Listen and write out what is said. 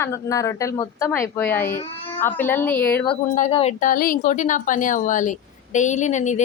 నా రొట్టెలు మొత్తం అయిపోయాయి. ఆ పిల్లల్ని ఏడవకుండా పెట్టాలి, ఇంకోటి నా పని అవ్వాలి. డైలీ నేను ఇదే.